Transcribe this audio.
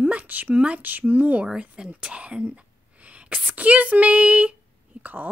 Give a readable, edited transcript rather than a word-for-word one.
Much, much more than 10. "Excuse me," he called.